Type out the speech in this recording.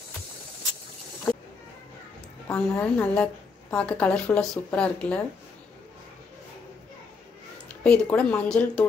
பாருங்க, நல்லா பார்க்க கலர்ஃபுல்லாக சூப்பராக இருக்குல்ல. இப்போ இது கூட மஞ்சள் தூள்.